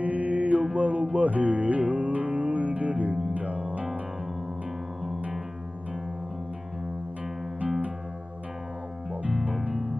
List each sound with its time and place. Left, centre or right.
0.0 s mantra: right
0.7 s music: right